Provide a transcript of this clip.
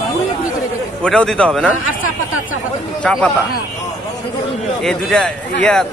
ওটাও দিতে হবে না? চা পাতা, এই দুইটা ইয়া।